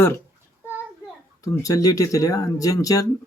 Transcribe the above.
तुमच्या लेट येतील आणि ज्यांच्या.